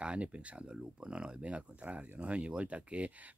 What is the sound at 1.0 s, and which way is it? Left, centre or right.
Speech, right.